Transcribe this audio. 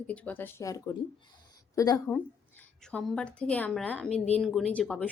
কিছু কথা শেয়ার করি। তো দেখো, সোমবার থেকে আমি দিন গুনি যে কবে।